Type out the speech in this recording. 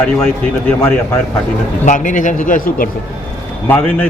કાર્યવાહી થઈ નથી, અમારી એફઆઈઆર ફાટી નથી. માગણી નહીં સંતોષાય શું કરશો? માગણી નહીં.